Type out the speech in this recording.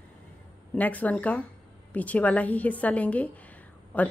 next one का पीछे वाला ही हिस्सा लेंगे और